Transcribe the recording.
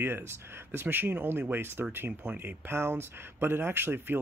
Is. This machine only weighs 13.8 pounds, but it actually feels